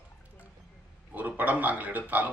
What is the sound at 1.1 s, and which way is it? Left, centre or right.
Speech, right.